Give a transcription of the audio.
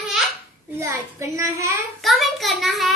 है, लाइक करना है, कमेंट करना है।